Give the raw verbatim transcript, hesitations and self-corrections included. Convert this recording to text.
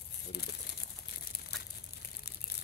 Ribet.